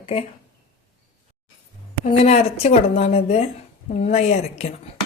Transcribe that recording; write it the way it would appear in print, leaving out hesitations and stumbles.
Okay, അങ്ങനെ അരച്ച് കൊടുന്നാണിത്. നന്നായി അരയ്ക്കണം.